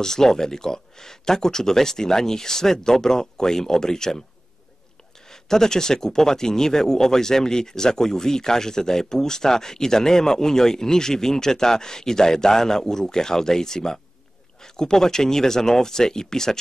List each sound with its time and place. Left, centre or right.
0.0 s speech: centre
5.3 s speech: centre